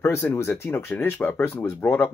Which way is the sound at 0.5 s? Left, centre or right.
Left.